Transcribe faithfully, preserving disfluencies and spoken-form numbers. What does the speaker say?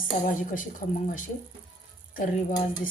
भाजी कशी खमंग अशी तर्रीबाज दिसते.